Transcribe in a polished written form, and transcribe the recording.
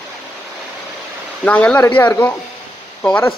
நாங்கள் எல்லாம் ரெடியாக இருக்கோம். இப்போ வர.